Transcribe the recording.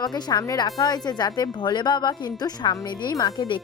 বাবাকে সামনে রাখা হয়েছে যাতে ভোলে বাবা কিন্তু সামনে দিয়েই মাকে দেখতে।